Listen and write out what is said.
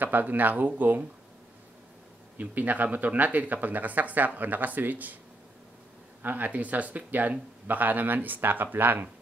Kapag nahugong yung pinakamotor natin, kapag nakasaksak o nakaswitch, ang ating suspect dyan, baka naman stock up lang.